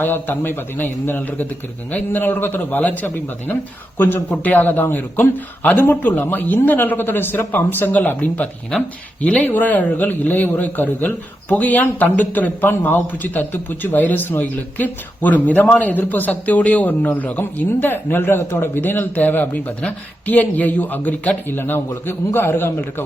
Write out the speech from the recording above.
தன்மை பாத்தீங்கன்னா இந்த நெல் ரகத்துக்கு இருக்குங்க. இந்த நெல் ரகத்தோட வளர்ச்சி அப்படின்னு பாத்தீங்கன்னா கொஞ்சம் குட்டையாக தான் இருக்கும். அது மட்டும் இல்லாம இந்த நெல் ரகத்தோட சிறப்பு அம்சங்கள் அப்படின்னு பாத்தீங்கன்னா இலை உரை அழுகல், இலை உரை கருகல், புகையான், தண்டு துளைப்பான், மாவுப்பூச்சி, தத்துப்பூச்சி, வைரஸ் நோய்களுக்கு ஒரு மிதமான எதிர்ப்பு சக்தியுடைய ஒரு நெல் ரகம். இந்த நெல் ரகத்தோட விதை நெல் தேவை அப்படின்னு பாத்தீங்கன்னா TNAU அக்ரிகாட் இல்லைன்னா உங்களுக்கு உங்க அருகாமையில் இருக்க.